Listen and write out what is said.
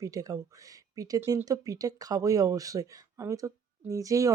পিঠে খাবো। পিঠের দিন তো পিঠে খাবোই অবশ্যই। আমি তো নিজেই।